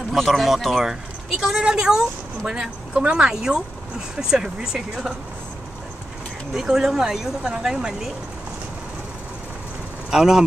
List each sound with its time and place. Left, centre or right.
0.1 s speech: centre
6.5 s speech: centre
10.1 s speech: centre